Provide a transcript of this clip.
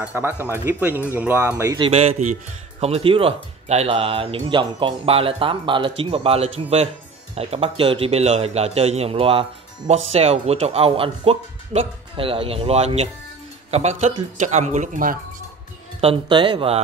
Các bác mà ghép với những dòng loa Mỹ RB thì không thể thiếu rồi. Đây là những dòng con 308, 309 và 309V. Đấy, các bác chơi JBL hoặc là chơi những dòng loa Bossel của châu Âu, Anh Quốc, Đức hay là dòng loa Nhật. Các bác thích chất âm của Luxman tinh tế và.